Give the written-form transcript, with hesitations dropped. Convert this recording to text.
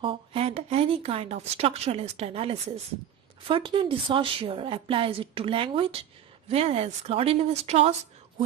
And any kind of structuralist analysis. Ferdinand de Saussure applies it to language, whereas Claude Levi-Strauss, who